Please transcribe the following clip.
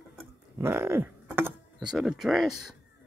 No. Is that a dress?